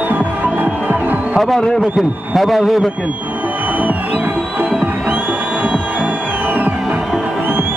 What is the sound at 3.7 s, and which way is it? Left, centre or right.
Music, right.